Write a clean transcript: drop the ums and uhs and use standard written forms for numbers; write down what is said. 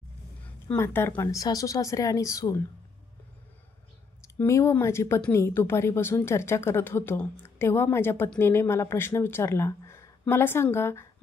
म्हातारपण, सासू सासरे आणि सून. मी व माझी पत्नी दुपारी बसून चर्चा करत होतो, तेव्हा माझ्या पत्नीने मला प्रश्न विचारला, मला सांगा.